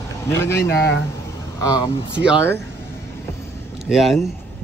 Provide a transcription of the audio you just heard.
Nilagay na CR. Ayan.